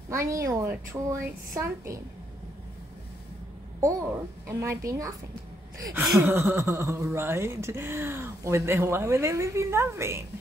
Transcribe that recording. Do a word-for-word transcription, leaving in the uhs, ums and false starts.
Money or a toy, something. Or it might be nothing. Right? Would they, why would they leave you nothing?